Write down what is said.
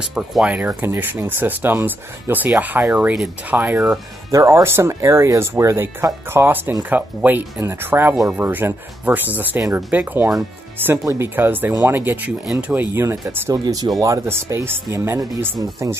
WhisperQuiet air conditioning systems. You'll see a higher rated tire. There are some areas where they cut cost and cut weight in the Traveler version versus the standard Bighorn, simply because they want to get you into a unit that still gives you a lot of the space, the amenities, and the things